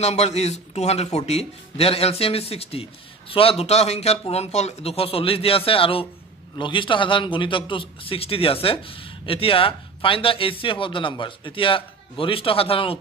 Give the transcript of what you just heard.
Number is 240, their LCM is 60. চোৱা, দুটা সংখ্যাৰ পূৰণফল 240 দিয়া আছে আৰু লঘিষ্ঠ সাধাৰণ গুণিতকটো 60 দিয়া আছে। এতিয়া find the HCF of the numbers. এতিয়া গৰিষ্ঠ সাধাৰণ।